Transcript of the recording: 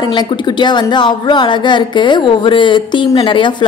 பாருங்களேன், குட்டி குட்டியாக வந்து அவ்வளோ அழகாக இருக்குது. ஒவ்வொரு தீமில் நிறையா.